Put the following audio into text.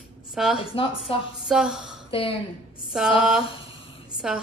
Sah. It's not sah. Sah. Ten. Sah. Sah.